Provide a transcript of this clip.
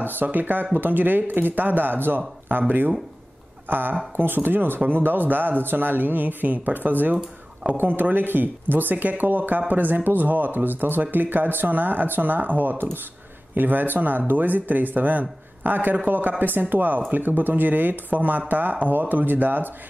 Só clicar com o botão direito, editar dados, ó. Abriu a consulta de novo. Você pode mudar os dados, adicionar linha, enfim, pode fazer o controle aqui. Você quer colocar, por exemplo, os rótulos. Então você vai clicar adicionar, adicionar rótulos. Ele vai adicionar 2 e 3, tá vendo? Ah, quero colocar percentual. Clica no botão direito, formatar rótulo de dados.